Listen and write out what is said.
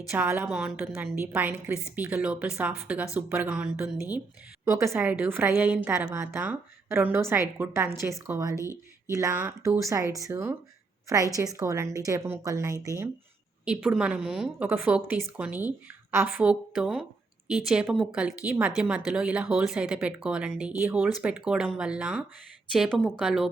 చాలా బాగుంటుందండి. పైన క్రిస్పీగా, లోపల సాఫ్ట్గా, సూపర్గా ఉంటుంది. ఒక సైడ్ ఫ్రై అయిన తర్వాత రెండో సైడ్ కూడా టర్న్ చేసుకోవాలి. ఇలా 2 సైడ్స్ ఫ్రై చేసుకోవాలండి చేప ముక్కలను అయితే. ఇప్పుడు మనము ఒక ఫోక్ తీసుకొని ఆ ఫోక్తో ఈ చేప ముక్కలకి మధ్య మధ్యలో ఇలా హోల్స్ అయితే పెట్టుకోవాలండి. ఈ హోల్స్ పెట్టుకోవడం వల్ల చేప ముక్క